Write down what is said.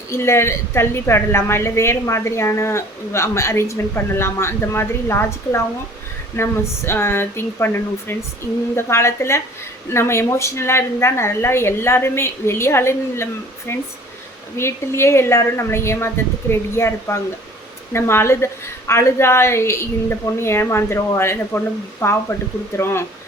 இல்லை தள்ளி போடலாமா, இல்லை வேறு மாதிரியான அரேஞ்ச்மெண்ட் பண்ணலாமா, அந்த மாதிரி லாஜிக்கலாகவும் நம்ம திங்க் பண்ணணும் ஃப்ரெண்ட்ஸ். இந்த காலத்தில் நம்ம எமோஷ்னலாக இருந்தால் நல்லா எல்லாருமே, வெளியாளுன்னு இல்லை ஃப்ரெண்ட்ஸ், வீட்டிலையே எல்லோரும் நம்மளை ஏமாற்றுறதுக்கு ரெடியாக இருப்பாங்க. நம்ம அழுதா இந்த பொண்ணு ஏமாந்துடும், இந்த பொண்ணு பாவப்பட்டு கொடுத்துரும்.